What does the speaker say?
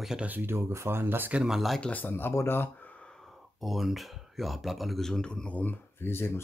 Euch hat das Video gefallen. Lasst gerne mal ein Like, lasst ein Abo da. Und ja, bleibt alle gesund unten rum. Wir sehen uns.